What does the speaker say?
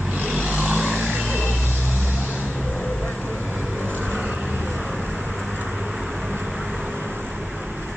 (no speech)